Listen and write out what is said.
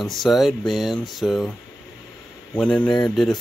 Sideband, so went in there and did a